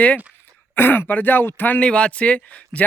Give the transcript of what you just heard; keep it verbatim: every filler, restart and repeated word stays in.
પ્રજા ઉત્થાનની વાત છે.